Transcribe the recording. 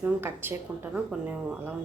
Cut చేయకుండా కొన్ని అలా.